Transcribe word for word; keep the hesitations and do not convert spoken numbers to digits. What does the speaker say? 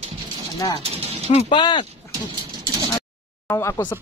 Nah, Empat. Mau aku.